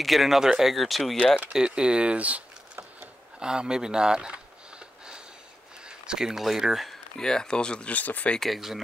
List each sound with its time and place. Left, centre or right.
0.0 s speech: centre
1.1 s speech: centre
1.5 s speech: centre
3.3 s a sound: centre
5.9 s speech: centre
7.2 s speech: centre
8.4 s speech: centre